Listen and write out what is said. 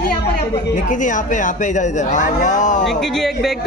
निक्की जी यहाँ पे, यहाँ पे, इधर इधर। हाँ, वाह। निक्की जी एक बैग।